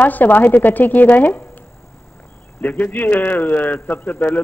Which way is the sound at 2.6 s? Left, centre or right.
Left.